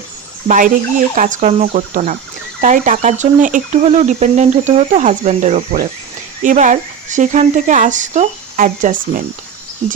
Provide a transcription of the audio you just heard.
বাইরে গিয়ে কাজকর্ম করতো না, তাই টাকার জন্য একটু হলেও ডিপেন্ডেন্ট হতে হতো হাজব্যান্ডের ওপরে। এবার সেখান থেকে আসতো অ্যাডজাস্টমেন্ট।